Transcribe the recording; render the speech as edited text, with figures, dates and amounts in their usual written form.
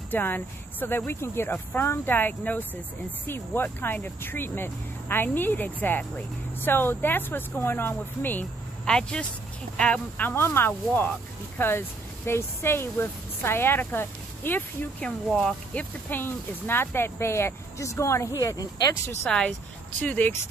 Done so that we can get a firm diagnosis and see what kind of treatment I need exactly. So that's what's going on with me. I'm on my walk because they say with sciatica, if you can walk, if the pain is not that bad, just go on ahead and exercise to the extent.